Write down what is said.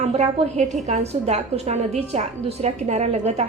अमरापूर हे ठिकाण सुद्धा कृष्णा नदीच्या दुसऱ्या किनाऱ्यालगत आहे.